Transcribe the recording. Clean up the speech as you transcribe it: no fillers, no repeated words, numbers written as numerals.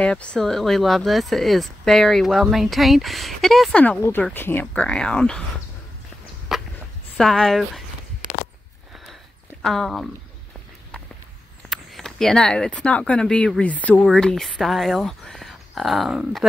Absolutely love this. It is very well maintained. It is an older campground. So, you know, it's not going to be resorty style. But